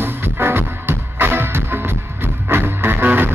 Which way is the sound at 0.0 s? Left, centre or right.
Right.